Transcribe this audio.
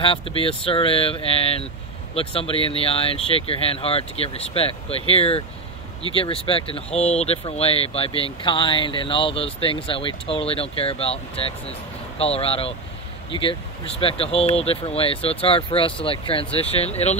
Have to be assertive and look somebody in the eye and shake your hand hard to get respect. But here, you get respect in a whole different way by being kind and all those things that we totally don't care about in Texas, Colorado. You get respect a whole different way. So it's hard for us to like transition. It'll